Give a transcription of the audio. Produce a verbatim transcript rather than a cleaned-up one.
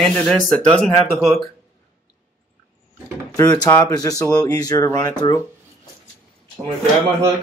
End of this that doesn't have the hook through the top is just a little easier to run it through. I'm gonna grab my hook.